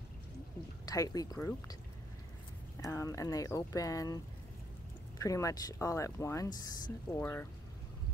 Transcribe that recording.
tightly grouped, and they open pretty much all at once or